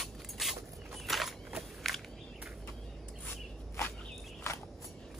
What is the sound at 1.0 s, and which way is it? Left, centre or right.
Walk, centre.